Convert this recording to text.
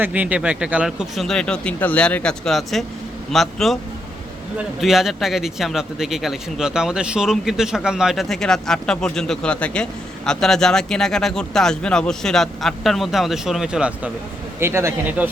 Green টাইপের একটা colour, খুব সুন্দর। এটাও তিনটা লেয়ারের কাজ করা আছে। মাত্র 2000 টাকায় দিচ্ছি আমরা আপনাদেরকে এই কালেকশনগুলো। তো আমাদের শোরুম কিন্তু সকাল 9টা থেকে রাত 8টা পর্যন্ত খোলা থাকে। আপনারা যারা কেনাকাটা করতে আসবেন অবশ্যই রাত 8টার মধ্যে আমাদের শোরুমে চলে আসতে হবে। এটা দেখেন, এটাও।